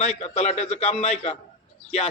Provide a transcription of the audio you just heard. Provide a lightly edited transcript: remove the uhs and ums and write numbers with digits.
नाही का? तलाट्याचं काम नाही का? की?